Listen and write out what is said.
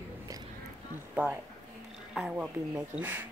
But I will be making.